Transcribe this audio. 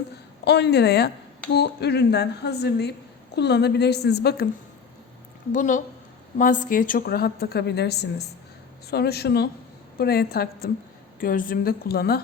10 liraya bu üründen hazırlayıp kullanabilirsiniz. Bakın, bunu maskeye çok rahat takabilirsiniz. Sonra şunu buraya taktım. Gözlüğümde kullanabilirsiniz.